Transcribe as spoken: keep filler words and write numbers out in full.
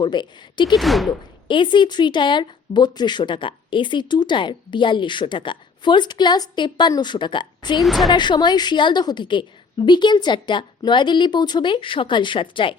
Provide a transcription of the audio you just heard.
করবে। টিকিট মূল্য AC three tyre বত্রিশশো টাকা, AC two tyre বিয়াল্লিশশো টাকা, ফার্স্ট ক্লাস তেপ্পান্নশো টাকা। ট্রেন ছাড়ার সময় শিয়ালদহ থেকে বিকেল চারটা, নয়াদিল্লি পৌঁছবে সকাল সাতটায়।